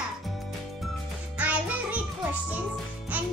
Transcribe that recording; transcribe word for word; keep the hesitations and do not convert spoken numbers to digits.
I will read questions and